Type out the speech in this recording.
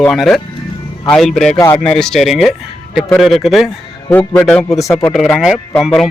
Owner. Oil brake, ordinary steering, tipper இருக்குது. Hook பெட்டும் புதுசாக போட்டிருக்கிறாங்க. பம்பரும்.